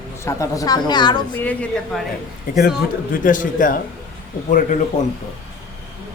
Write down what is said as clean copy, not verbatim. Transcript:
7-8 হাজার টাকা সামনে আরো বেড়ে যেতে পারে। এখানে দুইটা সীতা, উপরে একটা হলো কণ্ঠ।